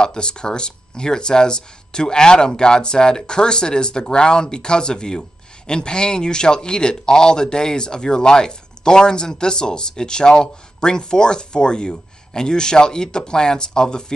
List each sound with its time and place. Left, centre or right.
0.0 s speech: left